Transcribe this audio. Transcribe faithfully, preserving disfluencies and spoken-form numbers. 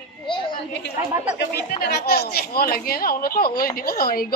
Ay, bata. Gamitin na nato. Oo, oh, lagi na. Ulo to. Uy, di mo maigo.